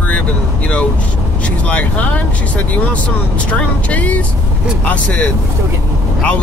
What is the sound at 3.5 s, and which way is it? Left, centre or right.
Speech, centre.